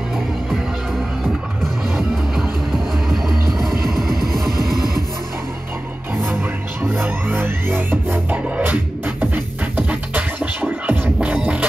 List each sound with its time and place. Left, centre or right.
1.2 s music: centre
6.2 s music: right